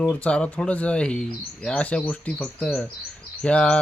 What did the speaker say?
चारा थोडंच आहे. या अशा गोष्टी फक्त ह्या.